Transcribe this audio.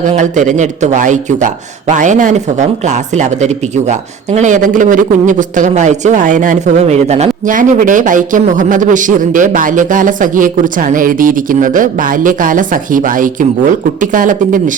തിരഞ്ഞെടുത്ത് വായിക്കുക. വായനാനുഭവം ക്ലാസ്സിൽ അവതരിപ്പിക്കുക. നിങ്ങൾ ഏതെങ്കിലും ഒരു കുഞ്ഞു പുസ്തകം വായിച്ച് വായനാനുഭവം എഴുതണം. ഞാനിവിടെ വൈക്കം മുഹമ്മദ് ബഷീറിന്റെ ബാല്യകാല സഖിയെക്കുറിച്ചാണ് എഴുതിയിരിക്കുന്നത്. ബാല്യകാല സഖി വായിക്കുമ്പോൾ കുട്ടിക്കാലത്തിന്റെ